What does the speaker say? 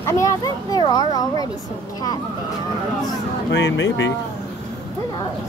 I mean, I bet there are already some cat fans. I mean, maybe. Who knows?